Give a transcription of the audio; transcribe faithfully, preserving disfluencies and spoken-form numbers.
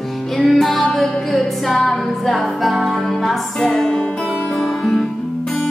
In all the good times I find myself.